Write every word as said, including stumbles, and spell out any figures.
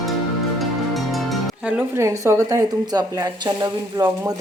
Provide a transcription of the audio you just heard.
Hello friend, स्वागत आहे तुमचं आपल्या आजच्या नवीन ब्लॉगमध्ये.